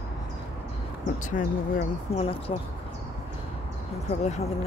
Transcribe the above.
What time are we on? 1 o'clock. I'm probably having